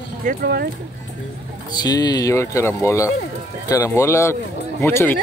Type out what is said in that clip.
¿Quieres probar esto? Sí, lleva carambola. Carambola, mucha vitamina.